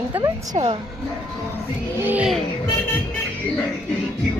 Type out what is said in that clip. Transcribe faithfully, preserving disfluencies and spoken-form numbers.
শুনতে পাচ্ছ?